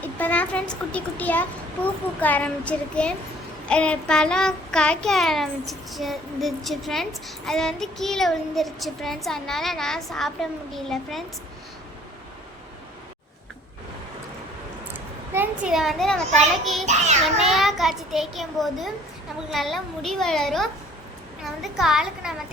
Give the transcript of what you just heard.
இப்போ தான் ஃப்ரெண்ட்ஸ் குட்டி குட்டியாக பூ பூக்க ஆரம்பிச்சிருக்கு. பழம் காய்க்க ஆரம்பிச்சிருச்சு ஃப்ரெண்ட்ஸ். அது வந்து கீழே விழுந்துருச்சு ஃப்ரெண்ட்ஸ். அதனால் நான் சாப்பிட முடியல ஃப்ரெண்ட்ஸ். ஃப்ரெண்ட்ஸ், இதை வந்து நம்ம தலைக்கு எண்ணெயாக காய்ச்சி தேய்க்கும் போது நமக்கு நல்லா முடி வளரும். வந்து காலுக்கு நம்ம.